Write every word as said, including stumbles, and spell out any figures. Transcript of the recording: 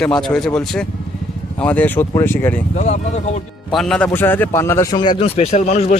মাছ হয়েছে বলছে আমাদের সোদপুরের শিকারি। দাদা, আপনাদের খবর কি? পান্নাদা বসে আছে, পান্নাদার সঙ্গে একজন স্পেশাল মানুষ বসে।